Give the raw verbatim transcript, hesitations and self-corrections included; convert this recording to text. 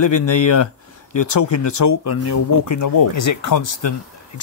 Living the, uh, you're talking the talk and you're walking the walk. Is it constant?